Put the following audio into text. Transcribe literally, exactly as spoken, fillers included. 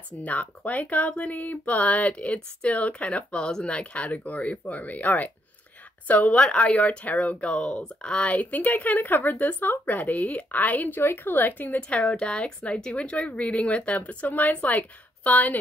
It's not quite goblin-y, but it still kind of falls in that category for me. All right. So what are your tarot goals? I think I kind of covered this already. I enjoy collecting the tarot decks and I do enjoy reading with them. But so mine's like fun.